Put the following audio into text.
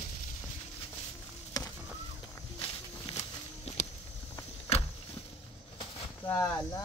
سلام.